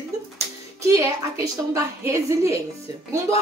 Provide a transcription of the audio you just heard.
Que é a questão da resiliência. Segundo a